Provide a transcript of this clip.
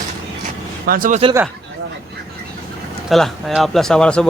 माणसं बसेल का? चला, आपला सवाल असं.